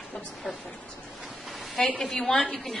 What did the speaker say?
Looks perfect. Okay, if you want, you can